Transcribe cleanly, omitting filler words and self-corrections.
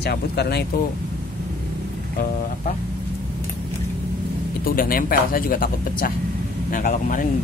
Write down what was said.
Cabut karena itu apa? Itu udah nempel, saya juga takut pecah. Nah, kalau kemarin.